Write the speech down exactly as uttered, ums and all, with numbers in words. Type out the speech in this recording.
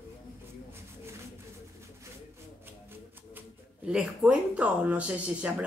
Les cuento, no sé si se habrá.